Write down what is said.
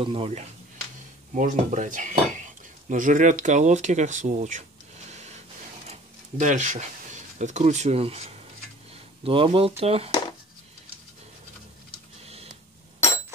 Ноль. Можно брать. Но жрет колодки как сволочь. Дальше откручиваем два болта.